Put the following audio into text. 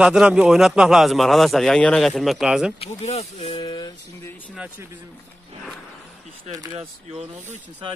Adına bir oynatmak lazım arkadaşlar. Yan yana getirmek lazım. Bu biraz şimdi işin açığı bizim işler biraz yoğun olduğu için sadece.